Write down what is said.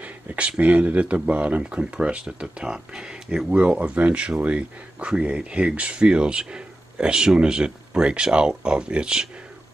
Expanded at the bottom, compressed at the top. It will eventually create Higgs fields as soon as it breaks out of its